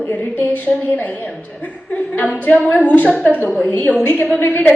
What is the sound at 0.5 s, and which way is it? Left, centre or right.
A woman's voice, left.